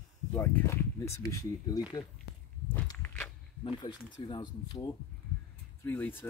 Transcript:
Black Mitsubishi Eliica, manufactured in 2004, 3 litre.